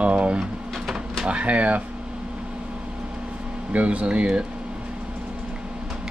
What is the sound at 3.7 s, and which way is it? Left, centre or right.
Speech, right.